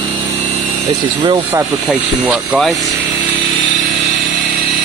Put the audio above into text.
This is real fabrication work, guys.